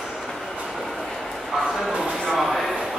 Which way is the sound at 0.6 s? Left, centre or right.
Centre.